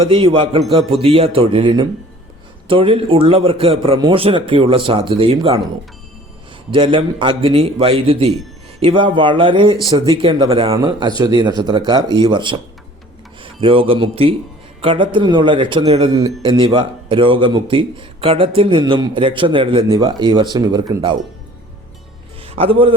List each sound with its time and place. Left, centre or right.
0.0 s a man's voice: right
6.7 s a man's voice: right
22.4 s a man's voice: right